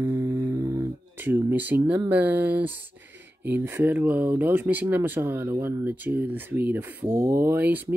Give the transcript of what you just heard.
Two missing numbers in the third row. Those missing numbers are the 1, the 2, the 3, the 4 is